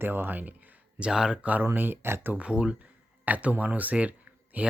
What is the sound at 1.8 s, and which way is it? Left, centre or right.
Speech, right.